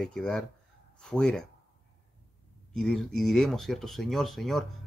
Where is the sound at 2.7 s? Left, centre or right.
Centre.